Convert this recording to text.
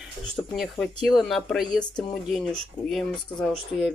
Чтоб мне хватило на проезд ему денежку. Я ему сказала, что я